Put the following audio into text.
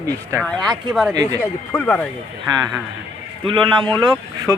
20 টাকা। হ্যাঁ, একেবারে দেশি, এই যে ফুল বার হয়ে গেছে। হ্যাঁ হ্যাঁ হ্যাঁ, তুলনামূলক।